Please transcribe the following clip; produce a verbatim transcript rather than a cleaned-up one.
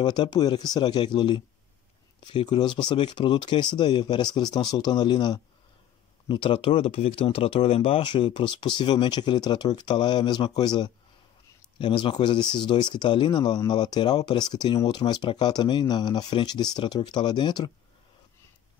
Até poeira, o que será que é aquilo ali? Fiquei curioso para saber que produto que é esse daí. Parece que eles estão soltando ali na, no trator, dá pra ver que tem um trator lá embaixo, e possivelmente aquele trator que tá lá é a mesma coisa, é a mesma coisa desses dois que tá ali na, na lateral. Parece que tem um outro mais pra cá também, na, na frente desse trator que tá lá dentro.